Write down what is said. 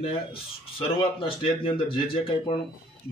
શરૂઆતના સ્ટેજની અંદર જે જે કંઈ પણ.